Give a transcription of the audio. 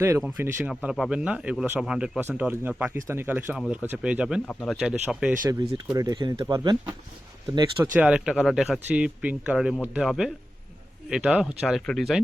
এরকম ফিনিশিং আপনারা পাবেন না। এগুলো সব 100% অরিজিনাল পাকিস্তানি কালেকশন আমাদের কাছে পেয়ে যাবেন। আপনারা চাইলে শপে এসে ভিজিট করে দেখে নিতে পারবেন। তো নেক্সট হচ্ছে আরেকটা কালার দেখাচ্ছি, পিঙ্ক কালারের মধ্যে হবে। এটা হচ্ছে আরেকটা ডিজাইন।